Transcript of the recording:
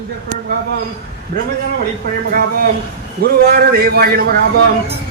மகாபம் பிரம்மஜான வழிப்பழ மகாபம் குருவார தேவாய நமகாபம்.